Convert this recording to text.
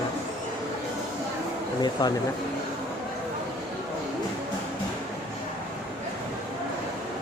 อเมซอนเห็นไหม